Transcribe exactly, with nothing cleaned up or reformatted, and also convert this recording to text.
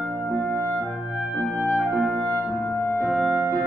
(no speech)